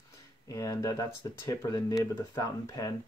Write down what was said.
And that's the tip or the nib of the fountain pen.